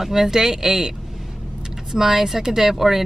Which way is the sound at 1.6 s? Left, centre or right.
Centre.